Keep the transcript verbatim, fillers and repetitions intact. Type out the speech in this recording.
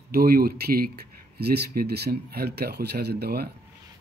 Do you take this medicine؟ هل تأخذ هذا الدواء؟